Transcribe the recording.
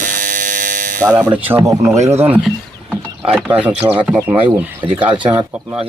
કાલે આપણે 6 પંપનો કર્યો હતો ને, આજ પાછો 6-7 પંપનો આવ્યું ને, હજી કાલ 6-7 પંપનો.